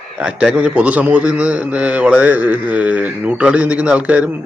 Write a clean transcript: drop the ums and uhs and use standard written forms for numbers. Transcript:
Attack എന്ന് പറഞ്ഞാൽ പൊതുസമൂഹത്തിൽ നിന്ന് വളരെ ന്യൂട്രലായിട്ട് ചിന്തിക്കുന്ന ആൾക്കാരും.